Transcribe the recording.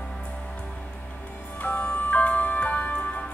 (no speech)